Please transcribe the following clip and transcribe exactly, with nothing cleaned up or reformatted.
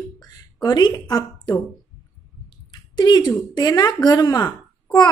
કરી આપતો. ત્રીજું, તેના ઘરમાં.